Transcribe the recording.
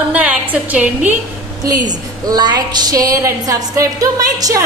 Accept చేయండి. Please like, share and subscribe to my channel.